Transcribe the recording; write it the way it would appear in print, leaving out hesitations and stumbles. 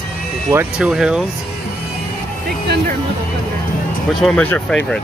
What two hills? Big Thunder and Little Thunder. Which one was your favorite?